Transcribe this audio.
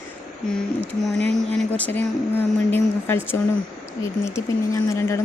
എന്നിട്ട് മോനെ ഞാൻ കുറച്ച് നേരം മിണ്ടിയും കളിച്ചോണ്ടും ഇരുന്നിട്ട് പിന്നെ ഞങ്ങൾ രണ്ടാളും.